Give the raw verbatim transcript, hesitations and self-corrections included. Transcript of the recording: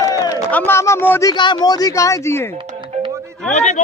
अम्मा अम्मा मोदी का है, मोदी का है जी। मोदी।